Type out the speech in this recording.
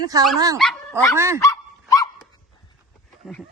เขาน้อง ออกมา